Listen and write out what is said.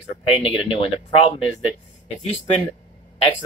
or paying to get a new one. The problem is that if you spend X